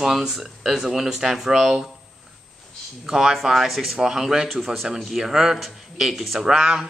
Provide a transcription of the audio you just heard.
One is a Windows 10 Pro, Core i5 6400, 247 GHz, 8 GB of RAM.